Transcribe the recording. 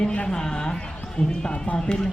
นะคะหมู่13 Fountain.